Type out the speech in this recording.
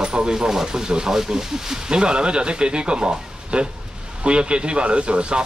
透开看觅，粪扫头彼边。恁敢有人欲食这鸡腿卷无？这规个鸡腿肉落去做。